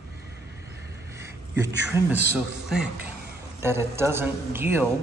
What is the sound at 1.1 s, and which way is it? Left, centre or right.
A man's voice, centre.